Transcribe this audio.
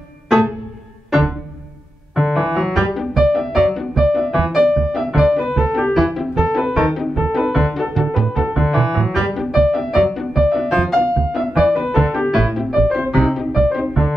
(no speech)